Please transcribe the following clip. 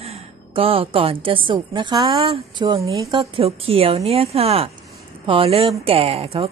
ก็ก่อนจะสุกนะคะ ช่วงนี้ก็เขียวๆเนี่ยค่ะ พอเริ่มแก่เขา